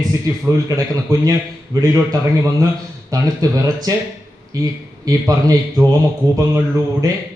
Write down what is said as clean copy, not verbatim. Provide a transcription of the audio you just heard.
City ഫ്ലൂവിൽ കിടക്കുന്ന കുഞ്ഞ് വെളിയിലോട്ടിറങ്ങി വന്ന് തണുത്ത് വിറച്ച് ഈ പറഞ്ഞ ഈ രോമകൂപങ്ങളിലൂടെ.